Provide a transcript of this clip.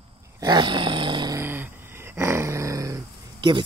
Give it.